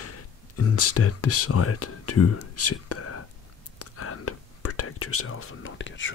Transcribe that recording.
Instead, decide to sit there and protect yourself and not get shot.